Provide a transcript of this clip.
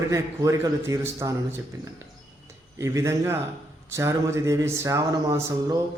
కోరికలు తీరుస్తానని చెప్పిందంట. ఈ విధంగా చారుమతి దేవి శ్రావణ మాసంలో